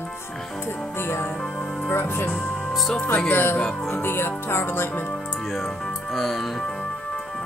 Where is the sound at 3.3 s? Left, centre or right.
Left.